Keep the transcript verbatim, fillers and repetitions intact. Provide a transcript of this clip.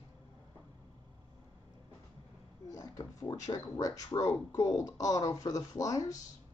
Jakub Voracek retro gold auto for the Flyers.